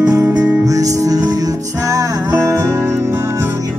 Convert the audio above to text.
Waste of your time again.